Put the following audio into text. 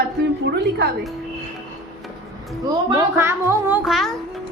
তুমি পুরুলি খাবে? মৌ খা, মৌ, মৌ খা।